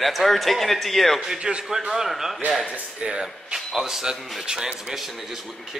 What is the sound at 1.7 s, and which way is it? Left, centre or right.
Speech, centre.